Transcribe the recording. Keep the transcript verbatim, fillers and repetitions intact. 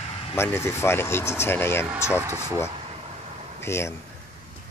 Monday through Friday, eight to ten A M, twelve to four P M.